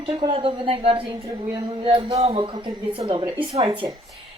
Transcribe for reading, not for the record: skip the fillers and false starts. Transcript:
Czekoladowy najbardziej intryguje, no wiadomo, kotek wie co dobre. I słuchajcie,